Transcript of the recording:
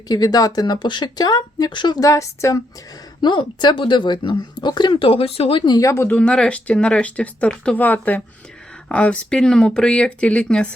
Віддати на пошиття, якщо вдасться. Ну, це буде видно. Окрім того, сьогодні я буду нарешті стартувати в спільному проєкті «Літня